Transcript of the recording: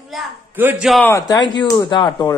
Good job, thank you. တၢ်တော်။